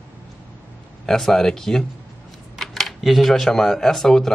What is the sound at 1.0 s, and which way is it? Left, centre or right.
Speech, centre.